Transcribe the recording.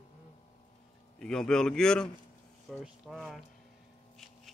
You gonna be able to get them? First spawn.